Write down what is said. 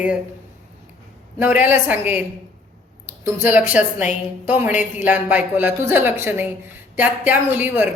नवऱ्याला सांगेल तुमचं लक्षच नाही, तो म्हणेल तिला आणि बायकोला तुझं लक्ष नाही. त्यात त्या मुलीवर.